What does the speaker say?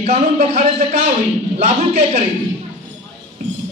कानून बखारे से का हुई, लागू के करी?